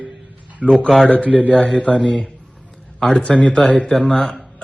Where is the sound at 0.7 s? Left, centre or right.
Centre.